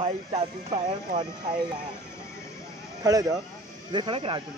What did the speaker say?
भाई चाचू फायर कौन खाएगा? खड़े जाओ इधर, खड़ा करा।